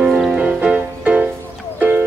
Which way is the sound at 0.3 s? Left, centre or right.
Centre.